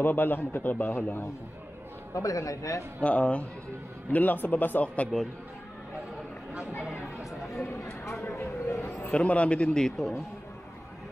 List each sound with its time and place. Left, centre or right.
0.0 s a man's voice: left
2.1 s a man's voice: left
3.0 s a man's voice: left
8.1 s a sound: left
9.1 s a man's voice: left